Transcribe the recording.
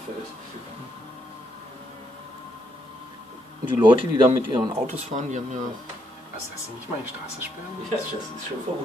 Und die Leute, die da mit ihren Autos fahren, die haben ja. Also, dass sie nicht mal die Straße sperren? Ja, das ist schon verrückt.